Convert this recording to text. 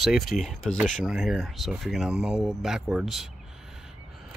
Safety position right here. So if you're gonna mow backwards.